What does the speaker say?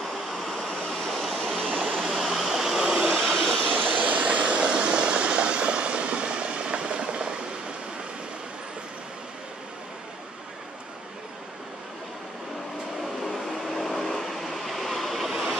(no speech)